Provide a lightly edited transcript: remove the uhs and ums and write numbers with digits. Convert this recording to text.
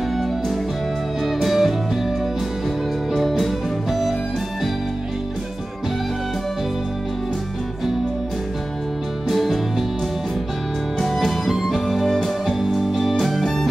(no speech)